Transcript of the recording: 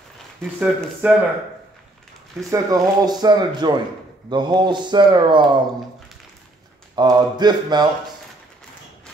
He sent the center. He sent the whole center joint, the whole center diff mounts.